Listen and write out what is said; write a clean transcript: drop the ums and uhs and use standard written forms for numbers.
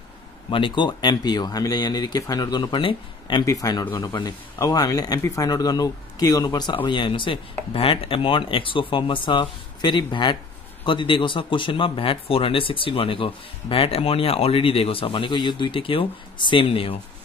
भनेको एमपी हो। हामीले यहाँनिर के फाइन्ड आउट गर्नुपर्ने? MP find out गर्नुपर्ने। अब हामीले MP find out गर्नु के गर्नुपर्छ? अब यहाँ हेर्नुहोस् है, भ्याट एमाउन्ट एक्सको फर्ममा छ। फेरि भ्याट कति दिएको छ क्वेसनमा? भ्याट 416 भनेको भ्याट एमाउन्ट यहाँ अलरेडी दिएको छ, भनेको यो दुइटै के हो? सेम नै हो।